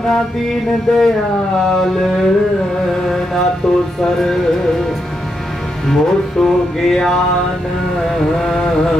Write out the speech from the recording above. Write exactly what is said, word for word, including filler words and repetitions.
ना दीन दयाल ना तो सर मोसो ज्ञान।